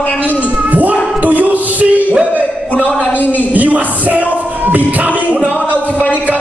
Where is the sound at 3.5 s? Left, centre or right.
Right.